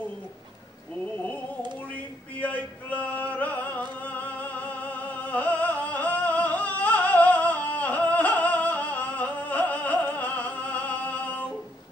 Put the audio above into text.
Limpia y clara.